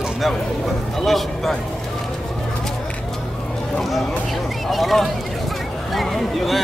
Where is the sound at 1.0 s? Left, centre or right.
Centre.